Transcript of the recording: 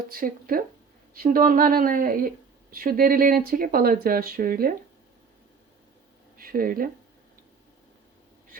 Çıktı. Şimdi onların şu derilerini çekip alacağız şöyle. Şöyle.